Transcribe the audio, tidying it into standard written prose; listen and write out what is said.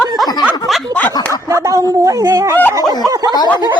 Nataong buhay na yan. Parang ito.